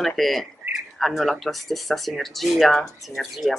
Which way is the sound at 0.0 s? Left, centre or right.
Centre.